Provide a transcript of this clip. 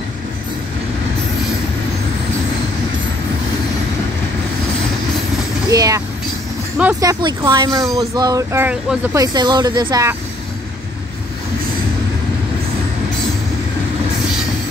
Yeah, most definitely Clymer was the place they loaded this at.